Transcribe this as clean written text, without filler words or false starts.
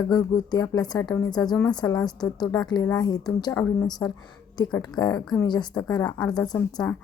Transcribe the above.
घरगुती आपला साठवणीचा जो मसाला असतो तो टाकलेला आहे. तुमच्या आवडीनुसार तिखट कमी जास्त करा. अर्धा चमचा.